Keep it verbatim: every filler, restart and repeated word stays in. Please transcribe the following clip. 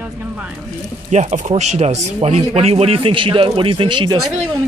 I was gonna buy them. Yeah, of course she does. Why do you what do you what do you think she does? What do you think she does? I really want.